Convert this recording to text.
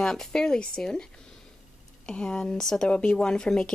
Up fairly soon. And so there will be one for making